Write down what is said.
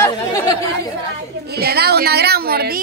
Y le da una gran mordida.